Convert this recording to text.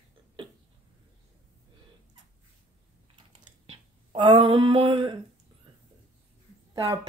The